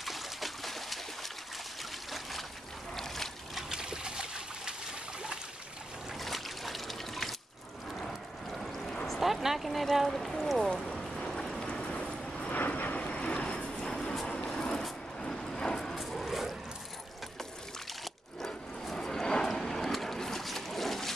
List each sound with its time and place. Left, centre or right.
0.0 s trickle: centre
3.0 s boat: centre
3.6 s trickle: centre
6.1 s trickle: centre
8.5 s vehicle: centre
9.0 s speech: centre
10.7 s boat: centre
12.4 s vehicle: left; by 15.9 s centre
15.9 s vehicle: centre
18.9 s boat: centre